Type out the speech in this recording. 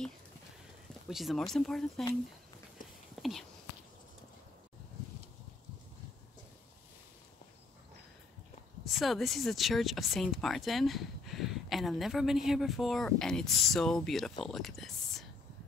Which is the most important thing. And yeah. So this is the Church of Saint Martin, and I've never been here before, and it's so beautiful. Look at this.